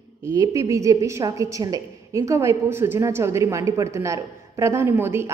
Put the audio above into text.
AP BJP shock ఇచ్చింది. ఇంకోవైపు సుజనా చౌదరి మండిపడుతున్నారు. ప్రధాని మోదీ.